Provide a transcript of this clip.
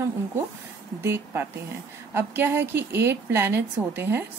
हम उनको देख पाते हैं। अब क्या है कि 8 प्लैनेट्स होते हैं।